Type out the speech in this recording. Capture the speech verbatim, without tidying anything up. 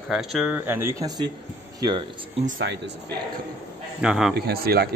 Pressure, and you can see here it's inside the vehicle. Uh-huh. You can see like.